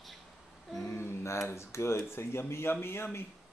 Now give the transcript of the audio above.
That is good. Say yummy, yummy, yummy.